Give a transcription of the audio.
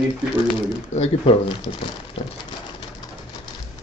Where you want to go? I can put it over there. That's fine. Thanks.